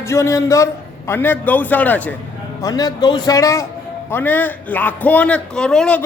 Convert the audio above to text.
રાજ્યોની અંદર અનેક ગૌશાળા છે, અનેક ગૌશાળા અને લાખો અને કરોડો.